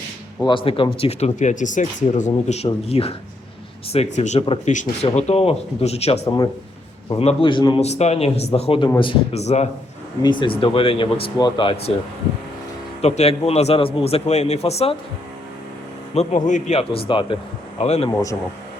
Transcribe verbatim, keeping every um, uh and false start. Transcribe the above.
Власникам, ті, хто в п'ятій секції, розуміти, що в їх секції вже практично все готово. Дуже часто ми в наближеному стані знаходимося за місяць до введення в експлуатацію. Тобто, якби у нас зараз був заклеєний фасад, ми б могли і п'яту здати, але не можемо.